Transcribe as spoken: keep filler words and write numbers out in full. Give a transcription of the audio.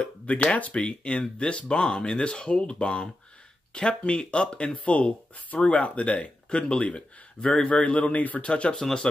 The Gatsby in this bomb, in this hold bomb, kept me up and full throughout the day. Couldn't believe it. Very, very little need for touch-ups unless I